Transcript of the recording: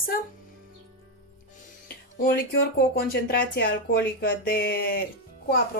Un lichior cu o concentrație alcoolică cu.